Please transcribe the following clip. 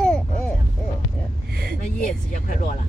这样，那叶子要快落了。